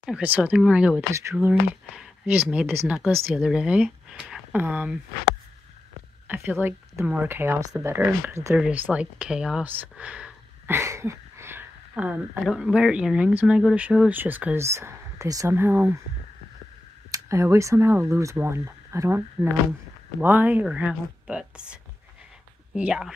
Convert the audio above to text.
Okay, so I think I'm gonna go with this jewelry. I just made this necklace the other day. I feel like the more chaos, the better, because they're just like chaos. I don't wear earrings when I go to shows just because I always somehow lose one. I don't know why or how, but yeah.